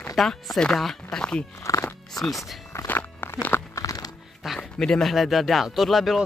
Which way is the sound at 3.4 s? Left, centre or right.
Left.